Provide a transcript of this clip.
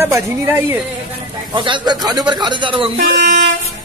बज ही नहीं रहा है। और गाइस मैं खाने पर खाने जा रहा हूँ अंगूर।